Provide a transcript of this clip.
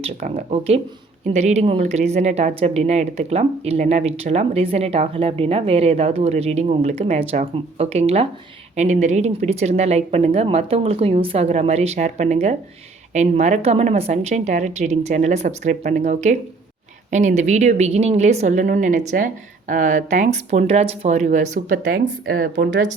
இருக்காங்க. ஓகே, இந்த ரீடிங் உங்களுக்கு ரீசனேட் ஆச்சு அப்படின்னா எடுத்துக்கலாம், இல்லைன்னா விட்டுறலாம். ரீசனேட் ஆகலை அப்படின்னா வேறு ஏதாவது ஒரு ரீடிங் உங்களுக்கு மேட்ச் ஆகும். ஓகேங்களா? அண்ட் இந்த ரீடிங் பிடிச்சிருந்தா லைக் பண்ணுங்கள், மற்றவங்களுக்கும் யூஸ் ஆகுற மாதிரி ஷேர் பண்ணுங்கள். அண்ட் மறக்காமல் நம்ம sunshine tarot reading சேனலை சப்ஸ்கிரைப் பண்ணுங்கள். ஓகே, அண்ட் இந்த வீடியோ பிகினிங்லேயே சொல்லணும்னு நினச்சேன். Thanks Ponraj for your super thanks. Ponraj.